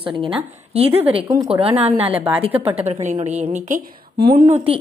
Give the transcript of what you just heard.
சொன்னீங்கன்னா, இதுவரைக்கும் கொரோனாவினால பாதிக்கப்பட்டவர்களினுடைய எண்ணிக்கை 300.